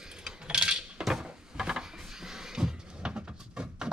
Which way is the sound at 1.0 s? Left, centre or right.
Centre.